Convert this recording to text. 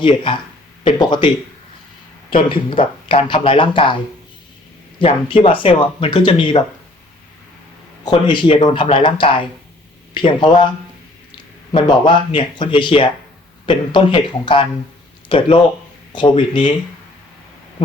เหยียดอะเป็นปกติ จนถึงแบบการทำร้ายร่างกาย อย่างที่บาเซลอะมันก็จะมีแบบ คนเอเชียโดนทำร้ายร่างกาย เพียงเพราะว่า มันบอกว่าเนี่ยคนเอเชียเป็นต้นเหตุของการเกิดโรคโควิดนี้